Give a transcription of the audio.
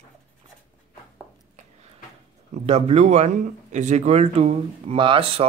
W1 is equal to mass